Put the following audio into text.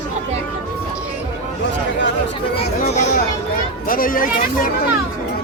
দাদা, এই।